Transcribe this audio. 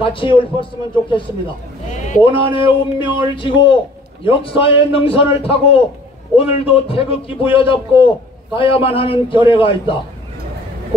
같이 읊었으면 좋겠습니다. 고난의 운명을 지고 역사의 능선을 타고 오늘도 태극기 부여잡고 가야만 하는 결의가 있다.